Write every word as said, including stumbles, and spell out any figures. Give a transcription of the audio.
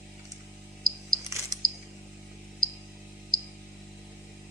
(no speech)